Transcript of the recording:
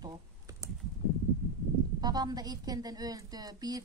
Babam da erkenden öldü. Bir